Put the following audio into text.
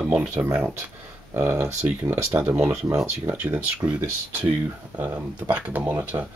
monitor mount, so you can, a standard monitor mount, so you can actually then screw this to the back of a monitor.